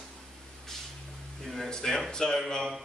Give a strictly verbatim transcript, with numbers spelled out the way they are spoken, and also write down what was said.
Internet's down. So um,